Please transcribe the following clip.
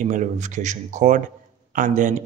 email verification code, and then